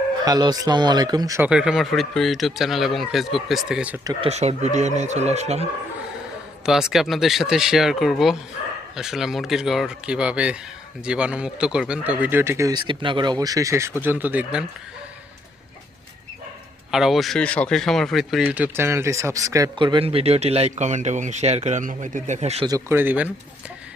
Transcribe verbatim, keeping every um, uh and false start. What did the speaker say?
Hello, আসসালামু আলাইকুম। শখের খামার ফরিদপুর ইউটিউব চ্যানেল এবং ফেসবুক পেজ থেকে ছোট্ট একটা শর্ট ভিডিও নিয়ে চলে আসলাম। তো আজকে আপনাদের সাথে শেয়ার করব আসলে মুরগির ঘর কিভাবে জীবাণুমুক্ত করবেন। তো ভিডিওটিকে স্কিপ না করে অবশ্যই শেষ পর্যন্ত দেখবেন, আর অবশ্যই শখের খামার ফরিদপুর ইউটিউব চ্যানেলটি সাবস্ক্রাইব করবেন, ভিডিওটি লাইক, কমেন্ট এবং শেয়ার করে অন্য ভাইদের দেখার সুযোগ করে দিবেন।